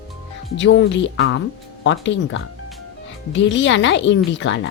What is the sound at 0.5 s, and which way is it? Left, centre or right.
Speech, left.